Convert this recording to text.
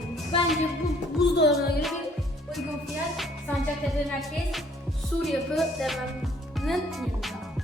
Bence bu buzdolabına göre bir uygun fiyat. Sancaktepe Merkez Sur Yapı demenin yanında.